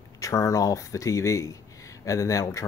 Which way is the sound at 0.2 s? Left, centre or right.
Left.